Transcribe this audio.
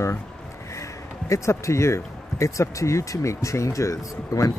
It's up to you. It's up to you to make changes. When